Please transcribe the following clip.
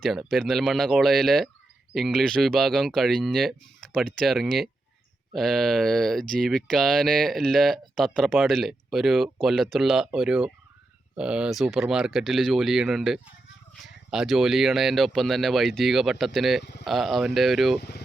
പെരിന്തൽമണ്ണ കോളേജിലെ ഇംഗ്ലീഷ് വിഭാഗം കഴിഞ്ഞ് പഠിച്ചിറങ്ങി ജീവിക്കാൻ ഉള്ള തത്രപ്പാടിൽ ഒരു കൊല്ലത്തുള്ള ഒരു സൂപ്പർ മാർക്കറ്റിൽ ജോലി ചെയ്യണുണ്ട്. ആ ജോലി ചെയ്യണതിന്റെ ഒപ്പം തന്നെ വൈദിക പട്ടത്തിന് അവന്റെ ഒരു.